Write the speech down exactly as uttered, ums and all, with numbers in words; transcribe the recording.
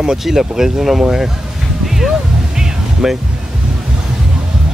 Mochila porque es una mujer. Ven.